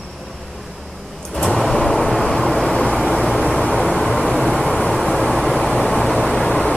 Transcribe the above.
(no speech)